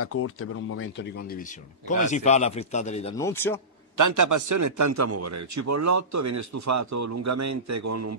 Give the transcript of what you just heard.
Corte per un momento di condivisione. Come si fa la frittata di D'Annunzio? Tanta passione e tanto amore. Il cipollotto viene stufato lungamente con un